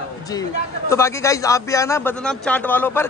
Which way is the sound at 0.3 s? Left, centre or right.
Centre.